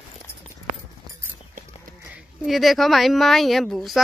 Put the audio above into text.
ये देखो भाई माई है भूसा।